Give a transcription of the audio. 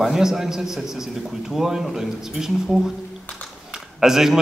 Wann ihr es einsetzt, setzt ihr es in der Kultur ein oder in der Zwischenfrucht? Also ich muss